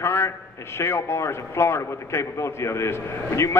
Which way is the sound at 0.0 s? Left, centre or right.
Left.